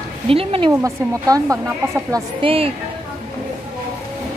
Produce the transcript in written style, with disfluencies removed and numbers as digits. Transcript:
Dili man nimo masimutan pag napa sa plastic.